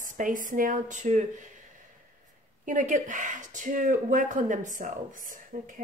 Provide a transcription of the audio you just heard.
Space now to, you know, get to work on themselves, okay?